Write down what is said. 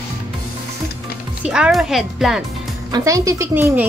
Si arrowhead plant. Ang scientific name niya